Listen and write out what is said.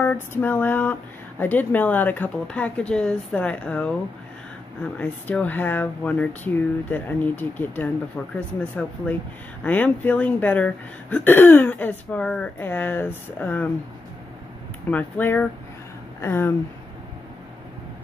To mail out. I did mail out a couple of packages that I owe. I still have one or two that I need to get done before Christmas, hopefully. I am feeling better as far as my flare.